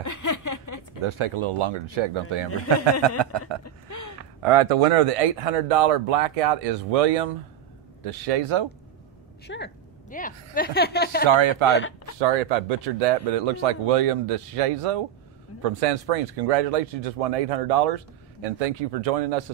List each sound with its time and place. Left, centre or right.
0.0 s a sound: left
1.0 s speech: right
3.6 s a sound: left
4.4 s speech: right
9.5 s a woman's voice: centre
11.2 s speech: right
11.7 s speech: left
12.8 s speech: right